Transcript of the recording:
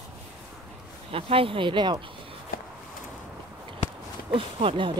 อภัยให้แล้ว โอ้ย ฮอดแล้ว